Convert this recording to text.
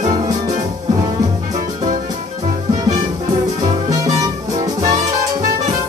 (no speech)